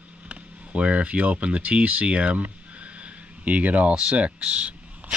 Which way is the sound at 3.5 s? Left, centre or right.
Right.